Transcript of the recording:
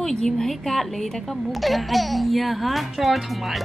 鹽喺隔離，大家唔好介意啊嚇。再同埋。